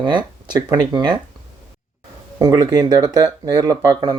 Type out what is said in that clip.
Check பண்ணிக்கோங்க. உங்களுக்கு இந்த இடத்த நேரில் பார்க்கணுன்னா.